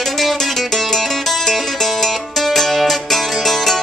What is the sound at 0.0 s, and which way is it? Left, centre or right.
Music, centre.